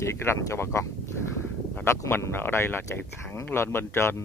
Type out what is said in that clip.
Chỉ cái ranh cho bà con. Là đất của mình ở đây là chạy thẳng lên bên trên.